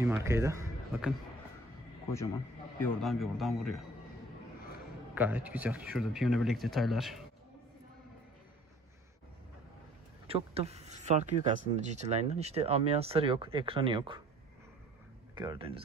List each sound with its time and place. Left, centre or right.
0.0 s speech: centre
3.0 s speech: centre
5.1 s a man's voice: centre
10.2 s speech: centre
15.3 s speech: centre